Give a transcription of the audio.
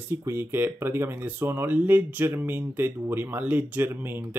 Questi qui che praticamente sono leggermente duri, ma leggermente.